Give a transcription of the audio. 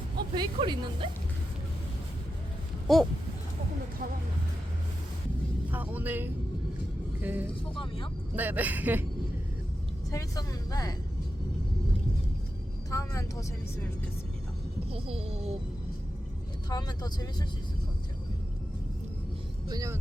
어, 베이커리 있는데? 어? 근데 다 아, 오늘 그 소감이요? 네네. 재밌었는데 다음엔 더 재밌으면 좋겠습니다. 다음엔 더 재밌을 수 있을 것 같아요. 왜냐면.